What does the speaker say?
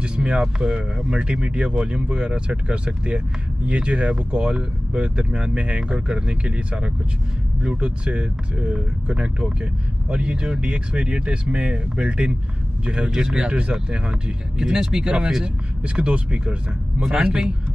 जिसमें आप multimedia volume वगैरह सेट कर सकते हैं। ये जो है वो कॉल दरमियान में हैंग और करने के लिए सारा कुछ ब्लूटूथ से कनेक्ट होके। और ये जो DX variant है, इसमें बिल्ट इन जो है ये ट्वीटर्स आते हैं। हाँ जी। कितने स्पीकर हैं वैसे? इसके दो स्पीकर्स हैं। फ्रंट पे ही?